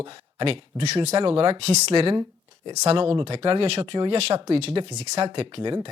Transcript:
Hani düşünsel olarak hislerin sana onu tekrar yaşatıyor. Yaşattığı için de fiziksel tepkilerin.